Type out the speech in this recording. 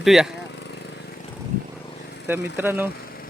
भेटूया. तर मित्रांनो.